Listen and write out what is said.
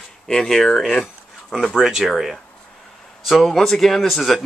in here and on the bridge area. So once again, this is a